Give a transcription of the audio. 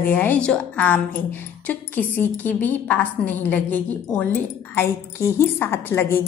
गया है जो आर्म है, जो किसी के भी पास नहीं लगेगी, ओनली I के ही साथ लगेगी।